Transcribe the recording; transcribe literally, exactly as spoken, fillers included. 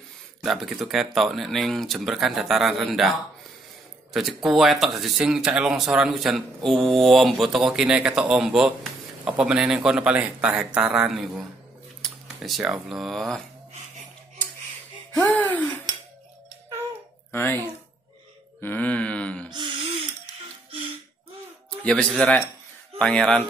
Ndak begitu ketok nek ning Jember kan dataran rendah. Dadi kuwetok, dadi sing cek longsoran ku jan ombo teko kene ketok ombo. Apa meneh ning kono paling hektar-hektaran iku. Masya Allah. Hai. Hmm. Ya wis rek, pangeran.